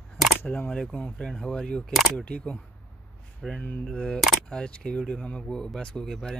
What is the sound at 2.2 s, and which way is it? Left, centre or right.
Speech, centre.